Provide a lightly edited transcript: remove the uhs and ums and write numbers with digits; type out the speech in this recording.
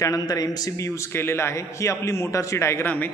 त्यानंतर MCB use केलेला आहे. ही आपली मोटारची डायग्राम आहे.